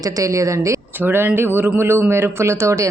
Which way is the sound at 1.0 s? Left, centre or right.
Right.